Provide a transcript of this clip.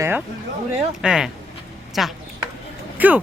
노래요? 네. 자, 큐!